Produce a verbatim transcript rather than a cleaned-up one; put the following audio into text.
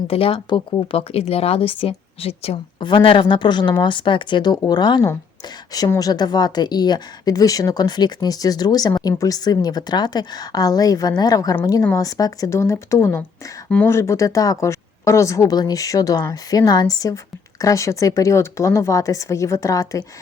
Для покупок і для радості життю. Венера в напруженому аспекті до Урану, що може давати і підвищену конфліктність з друзями, імпульсивні витрати, але й Венера в гармонійному аспекті до Нептуну. Можуть бути також розгублені щодо фінансів. Краще в цей період планувати свої витрати.